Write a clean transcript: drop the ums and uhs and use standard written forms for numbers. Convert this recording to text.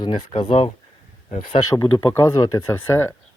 Не сказав. Все, що буду показувати, це все.